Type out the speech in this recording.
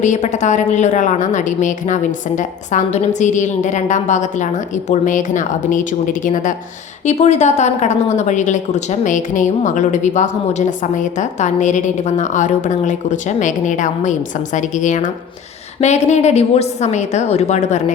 പ്രിയപ്പെട്ട താരങ്ങളിൽ ഒരാളാണ് നടി മേഘന വിൻസെന്റ്. സാന്ത്വനം സീരിയലിന്റെ രണ്ടാം ഭാഗത്തിലാണ് ഇപ്പോൾ മേഘന അഭിനയിച്ചുകൊണ്ടിരിക്കുന്നത്. ഇപ്പോഴിതാ താൻ കടന്നുവന്ന വഴികളെക്കുറിച്ച് മേഘനയും മകളുടെ വിവാഹമോചന സമയത്ത് താൻ നേരിടേണ്ടി വന്ന ആരോപണങ്ങളെക്കുറിച്ച് മേഘനയുടെ അമ്മയും സംസാരിക്കുകയാണ്. മേഘനയുടെ ഡിവോഴ്സ് സമയത്ത് ഒരുപാട് പേർ.